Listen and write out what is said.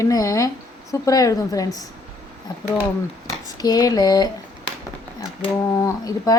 Pen சூப்பராக எழுதும் friends. அப்புறம் ஸ்கேலு, அப்புறம் இது.